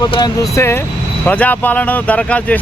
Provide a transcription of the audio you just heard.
చూస్తే ప్రజాపాలన దరఖాస్తు చేసిన.